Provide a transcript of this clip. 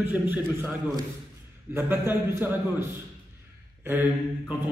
Deuxième siège de Saragosse, la bataille de Saragosse. Quand on